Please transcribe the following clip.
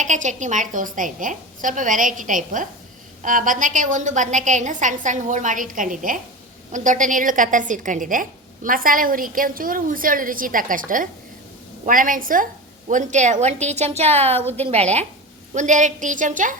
ಬದನೆಕಾಯಿ ಚಟ್ನಿ ಮಾಡಿ ತೋರಿಸ್ತಾ ಇದ್ದೆ. ಸ್ವಲ್ಪ ವೆರೈಟಿ ಟೈಪ್. ಬದನೆಕಾಯಿ, ಒಂದು ಬದನೆಕಾಯಿನ ಸಣ್ಣ ಸಣ್ಣ ಹೋಳು ಮಾಡಿ ಇಟ್ಕೊಂಡಿದ್ದೆ. ಒಂದು ದೊಡ್ಡ ನೀರುಳ್ಳಿ ಕತ್ತರಿಸಿ ಇಟ್ಕೊಂಡಿದ್ದೆ. ಮಸಾಲೆ ಹುರಿಕೆ ಒಂಚೂರು ಹುಣಸೆಹಣ್ಣು ರುಚಿ ತಕ್ಕಷ್ಟು, ಒಣಮೆಣಸು, ಒಂದು ಟೀ ಚಮಚ ಉದ್ದಿನಬೇಳೆ, ಒಂದೆರಡು ಟೀ ಚಮಚ.